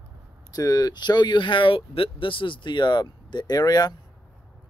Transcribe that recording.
To show you how this is the area.